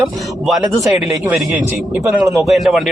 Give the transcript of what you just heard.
വലത് സൈഡിലേക്ക് വരികയും ചെയ്യും. ഇപ്പം നിങ്ങൾ നോക്കുക, എന്റെ വണ്ടി.